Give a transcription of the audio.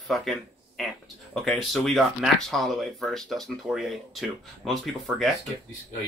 Fucking amped. Okay, so we got Max Holloway versus Dustin Poirier 2. Most people forget.